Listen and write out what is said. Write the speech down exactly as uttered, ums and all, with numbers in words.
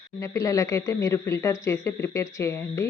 చిన్నపిల్లలకైతే మీరు ఫిల్టర్ చేసి ప్రిపేర్ చేయండి.